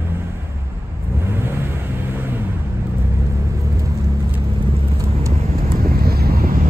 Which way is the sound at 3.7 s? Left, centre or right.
Centre.